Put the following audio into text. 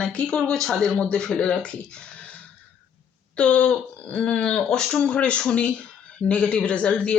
কী করবো, ছাদের মধ্যে ফেলে রাখি। তো অষ্টম ঘরে শনি নেগেটিভ রেজাল্ট দিয়ে।